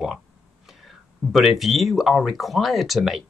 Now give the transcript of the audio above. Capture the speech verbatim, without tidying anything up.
But if you are required to make